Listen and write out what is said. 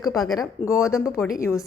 പകരം ഗോതമ്പ് പൊടി യൂസ്.